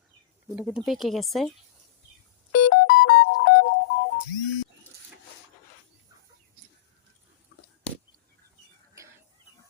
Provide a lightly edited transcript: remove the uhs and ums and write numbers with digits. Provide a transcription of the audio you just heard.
এগুলো কিন্তু পেকে গেছে।